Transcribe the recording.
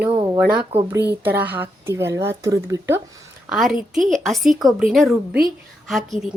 ಒಣ ಕೊಬ್ಬರಿ ಈ ಥರ ಹಾಕ್ತೀವಲ್ವ ತುರಿದ್ಬಿಟ್ಟು, ಆ ರೀತಿ ಹಸಿ ಕೊಬ್ಬರಿನ ರುಬ್ಬಿ ಹಾಕಿದ್ದೀನಿ.